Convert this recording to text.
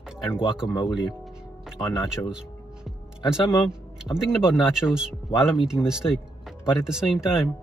and guacamole on nachos. And somehow, I'm thinking about nachos while I'm eating the steak. But at the same time,